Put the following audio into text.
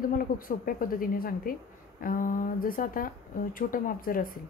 तुम्हाला खूप सोप्या पद्धतीने सांगते. जसं आता छोटं माप जर असेल.